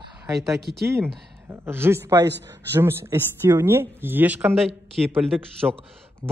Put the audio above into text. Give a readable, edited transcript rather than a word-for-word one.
Айта кетейін, 100% жұмыс істеуіне ешқандай кепілдік жоқ.